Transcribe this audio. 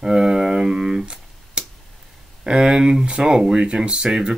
And so we can save the